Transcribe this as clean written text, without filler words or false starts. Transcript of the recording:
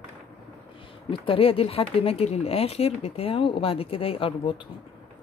بالطريقة دي لحد ما اجي للآخر بتاعه، وبعد كده اربطهم.